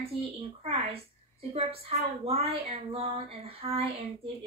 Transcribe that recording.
In Christ, to grasp how wide and long and high and deep.